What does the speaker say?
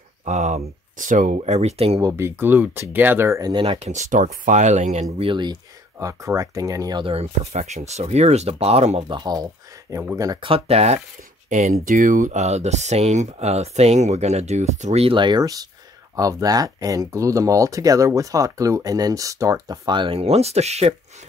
So everything will be glued together, and then I can start filing and really correcting any other imperfections. So here is the bottom of the hull, and we're going to cut that and do the same thing. We're going to do 3 layers of that and glue them all together with hot glue and then start the filing. Once the ship